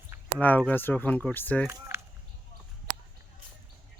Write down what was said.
লাউ গাছ রোপণ করছে।